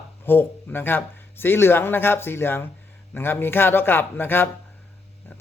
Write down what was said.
6นะครับสีเหลืองนะครับสีเหลืองนะครับมีค่าเท่ากับนะครับ